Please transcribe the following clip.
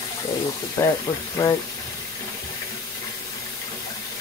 Show you what the back looks like.